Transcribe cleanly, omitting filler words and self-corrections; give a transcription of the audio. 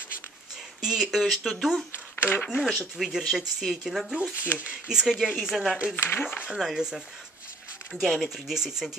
И что дом может выдержать все эти нагрузки, исходя из двух анализов. Диаметр 10 см.